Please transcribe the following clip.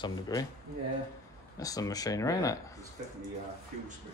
Some degree. Yeah. That's some machinery, isn't it? It's definitely fuel switch.